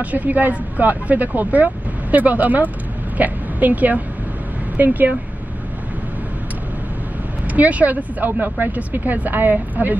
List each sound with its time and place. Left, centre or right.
0.0 s a woman's voice: right
7.4 s speech: right